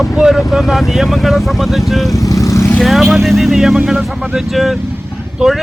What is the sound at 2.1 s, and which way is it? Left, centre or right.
Vehicle, left.